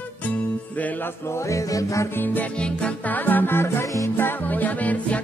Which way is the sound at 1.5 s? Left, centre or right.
Left.